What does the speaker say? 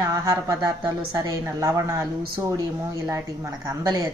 ఆహార పదార్థాలు సరైన లవణాలు, సోడియము ఇలాంటివి మనకు అందలేదు.